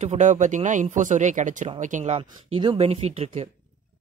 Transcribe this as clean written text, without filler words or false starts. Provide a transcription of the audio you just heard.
ஃபுட்டாக பார்த்தீங்கன்னா இன்ஃபோசோரியா கிடச்சிரும், ஓகேங்களா? இதுவும் பெனிஃபிட் இருக்குது.